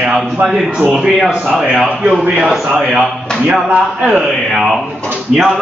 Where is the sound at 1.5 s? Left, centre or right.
Right.